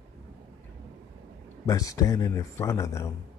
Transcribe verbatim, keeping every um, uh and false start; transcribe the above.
By standing in front of them.